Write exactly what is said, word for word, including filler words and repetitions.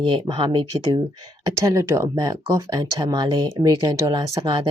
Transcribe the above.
ရဲ့မဟာမိတ်ဖြစ်သူအထက်လွှတ်တော်အမတ် Cobb Vanth ထံမှလည်းအမေရိကန်ဒေါ်လာဆယ့်ငါးသန်း။